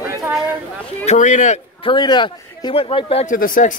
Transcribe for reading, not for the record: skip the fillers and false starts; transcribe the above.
Karina, he went right back to the sex.